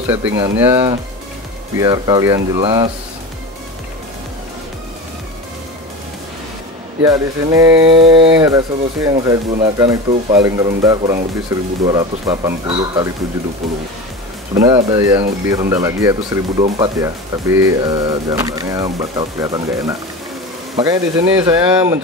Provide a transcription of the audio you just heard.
Settingannya biar kalian jelas. Ya, di sini resolusi yang saya gunakan itu paling rendah kurang lebih 1280 kali 720. Sebenarnya ada yang lebih rendah lagi yaitu 1024 ya, tapi gambarnya bakal kelihatan gak enak. Makanya di sini saya